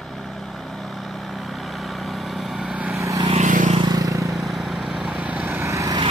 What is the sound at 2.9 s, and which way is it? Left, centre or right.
Vehicle, right.